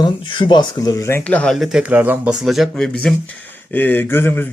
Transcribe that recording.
Şu baskıları renkli halde tekrardan basılacak ve bizim gözümüz.